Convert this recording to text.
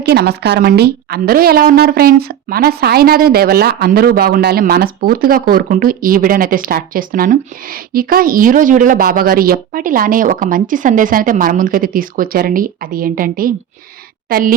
నమస్కారం అండి. అందరూ ఎలా ఉన్నారు ఫ్రెండ్స్? మన సాయినాథుని దయవల్ల అందరూ బాగుండాలని మనస్ఫూర్తిగా కోరుకుంటూ ఈ వీడియోని అయితే స్టార్ట్ చేస్తున్నాను. ఇక ఈ రోజు వీడియోలో బాబాగారు ఎప్పటిలానే ఒక మంచి సందేశాన్ని అయితే మన ముందుకైతే తీసుకువచ్చారండి. అది ఏంటంటే, తల్లి.